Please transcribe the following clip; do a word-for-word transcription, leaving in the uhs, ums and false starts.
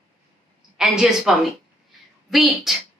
Angiospermae. Wheat.